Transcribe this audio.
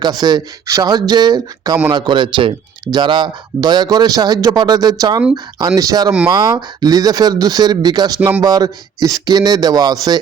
কাছে সাহায্যের কামনা করেছে। যারা দয়া করে সাহায্য পাঠাতে চান, আনিশার মা লিজা ফেরদৌসের বিকাশ নাম্বার স্ক্রিনে দেওয়া আছে।